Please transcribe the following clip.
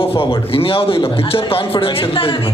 Forward. ಇನ್ಯಾವುದೂ ಇಲ್ಲ, picture confidence ಇರಲಿಲ್ಲ.